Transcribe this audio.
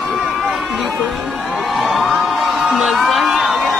देखो मजा ही आ गया।